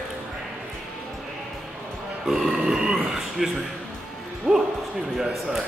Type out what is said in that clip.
Excuse me. Woo, excuse me guys, sorry.